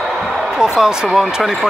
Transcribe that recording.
4 fouls to 1, 20 points.